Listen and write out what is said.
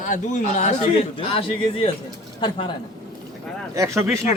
2 মণ 80 KG আছে। আর পারে না। 120 লিটার।